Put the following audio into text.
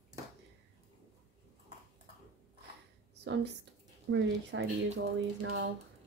So I'm just really excited to use all these now.